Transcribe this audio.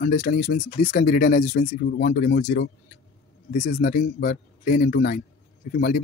Understanding students, this can be written as students, if you want to remove 0, this is nothing but 10 into 9. If you multiply